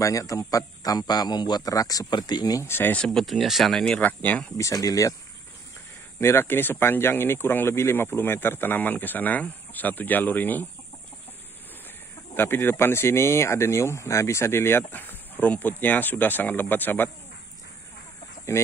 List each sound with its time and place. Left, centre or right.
0.0 s a man's voice: left
2.6 s speech: left
3.1 s speech: centre
4.0 s speech: left
4.6 s speech: left
6.1 s speech: left
12.4 s speech: left
18.5 s speech: left